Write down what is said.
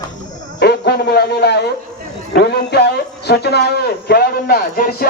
एक गुण मिळालेला आहे. विनंती आहे, सूचना आहे खेळाडूंना, जर्सी.